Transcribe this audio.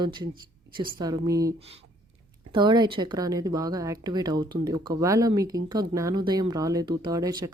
ఆలోచిస్తారు. మీ third I చక్ర అనేది బాగా యాక్టివేట్ అవుతుంది. ఒకవేళ మీకు ఇంకా జ్ఞానోదయం రాలేదు, థర్డ్ I చక్ర.